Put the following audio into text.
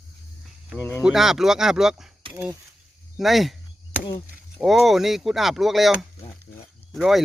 นี่ ขุดอ้าปลวกอ้าปลวก นี่ ไหน นี่ โอ้นี่ขุดอ้าปลวกแล้ว ร้อย